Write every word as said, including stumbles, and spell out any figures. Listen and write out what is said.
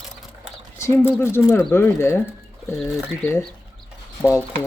Çin bıldırcınları böyle. Ee, bir de balkona.